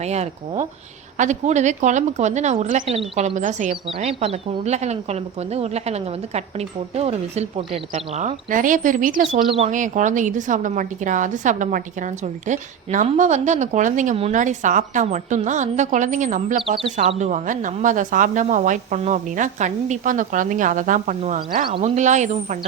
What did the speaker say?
இருக்கும். அது கூடவே குழம்புக்கு வந்து நான் உருளைக்கிழங்கு குழம்பு தான் செய்ய போகிறேன். இப்போ அந்த உருளைக்கிழங்கு குழம்புக்கு வந்து உருளைக்கிழங்கை வந்து கட் பண்ணி போட்டு ஒரு விசில் போட்டு எடுத்துடலாம். நிறைய பேர் வீட்டில் சொல்லுவாங்க, என் குழந்தை இது சாப்பிட மாட்டேங்கிறா, அது சாப்பிட மாட்டேங்கிறான்னு சொல்லிட்டு. நம்ம வந்து அந்த குழந்தைங்க முன்னாடி சாப்பிட்டா மட்டும்தான் அந்த குழந்தைங்க நம்மளை பார்த்து சாப்பிடுவாங்க. நம்ம அதை சாப்பிடாம அவாய்ட் பண்ணோம் அப்படின்னா கண்டிப்பாக அந்த குழந்தைங்க அதை தான் பண்ணுவாங்க. அவங்களா எதுவும் பண்ணுறது.